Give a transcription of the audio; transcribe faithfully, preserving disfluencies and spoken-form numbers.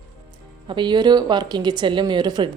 അപ്പോൾ ഈ ഒരു വർക്കിംഗ് കിച്ചണിലും ഈ ഒരു ഫ്രിഡ്ജ്.